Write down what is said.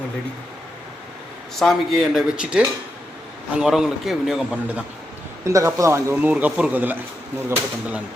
Ready. சாமிக்கு என்னை வச்சுட்டு அங்கே வரவங்களுக்கு விநியோகம் பண்ணிட்டு தான். இந்த கப்பு தான் வாங்கி ஒரு 100 கப்பு இருக்கும். இதில் 100 கப்பு தந்துடலான்ட்டு.